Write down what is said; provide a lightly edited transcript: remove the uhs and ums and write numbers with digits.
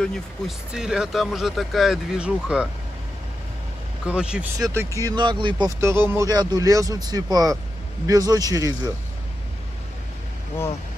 Не впустили, а там уже такая движуха. Короче, все такие наглые по второму ряду лезут, типа, без очереди. О.